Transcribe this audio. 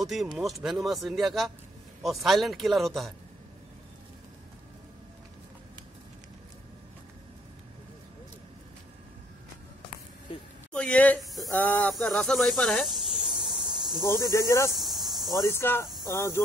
बहुत ही most venomous India का और साइलेंट किलर होता है। तो ये आपका रसल वाइपर है, बहुत ही डेंजरस, और इसका जो